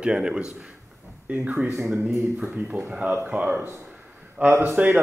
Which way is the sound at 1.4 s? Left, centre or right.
Right.